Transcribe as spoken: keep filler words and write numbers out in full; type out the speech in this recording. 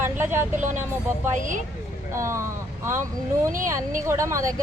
పండ్ల జాతిలోనేమో బొప్పాయి, ఆ, ఆ, నూనె అన్నీ కూడా మా దగ్గర.